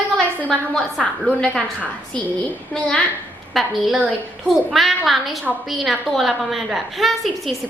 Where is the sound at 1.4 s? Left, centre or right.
Centre.